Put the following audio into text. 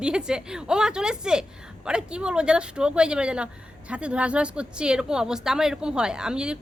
দিয়েছে, ও মা চলে এসছে, মানে কী বলবো, যেন স্ট্রোক হয়ে যাবে, যেন ছাতি ধরাস ধরাস করছে, এরকম অবস্থা। আমার এরকম হয়, আমি যদি।